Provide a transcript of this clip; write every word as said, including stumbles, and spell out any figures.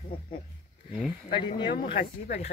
Mm? Bali niyo mukhasi bali.